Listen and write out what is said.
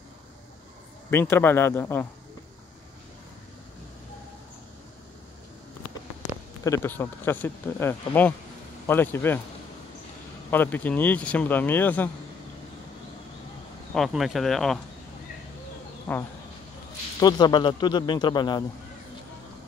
Bem trabalhada, ó. Pera aí, pessoal, porque assim, tá bom? Olha aqui, vê. Olha piquenique em cima da mesa. Ó como é que ela é, ó. Ó. Toda trabalhada, toda bem trabalhada.